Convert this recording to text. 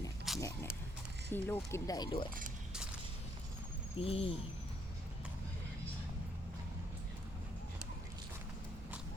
เนี่ย มีลูกกินได้ด้วย นี่